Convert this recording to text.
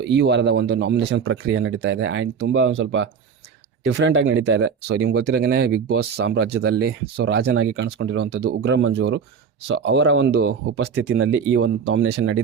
ಈ ವಾರದ ಒಂದು ನಾಮಿನೇಷನ್ ಪ್ರಕ್ರಿಯೆ ನಡೀತಾ ಇದೆ ಆ್ಯಂಡ್ ತುಂಬ ಒಂದು ಸ್ವಲ್ಪ ಡಿಫ್ರೆಂಟಾಗಿ ನಡೀತಾ ಇದೆ. ಸೊ ನಿಮ್ಗೆ ಗೊತ್ತಿರೋಂಗೆ ಬಿಗ್ ಬಾಸ್ ಸಾಮ್ರಾಜ್ಯದಲ್ಲಿ ಸೊ ರಾಜನಾಗಿ ಕಾಣಿಸ್ಕೊಂಡಿರುವಂಥದ್ದು ಉಗ್ರಂ ಮಂಜು ಅವರು. ಸೊ ಅವರ ಒಂದು ಉಪಸ್ಥಿತಿನಲ್ಲಿ ಈ ಒಂದು ನಾಮಿನೇಷನ್.